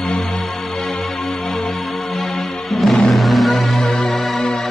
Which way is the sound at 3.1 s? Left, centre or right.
Centre.